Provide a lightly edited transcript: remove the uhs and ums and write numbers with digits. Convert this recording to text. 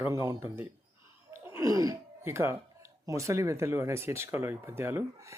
గర్వంగా ఉంటుంది. ఇక ముసలి వెతలు అనే శీర్షికలో ఈ పద్యాలు.